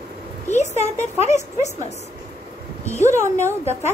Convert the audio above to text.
He said that what is Christmas? You don't know the